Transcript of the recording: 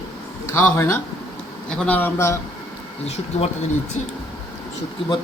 খাওয়া হয় না। এখন আর আমরা এই শুটকি ভর্তাটা নিচ্ছি। শুটকি ভর্তা।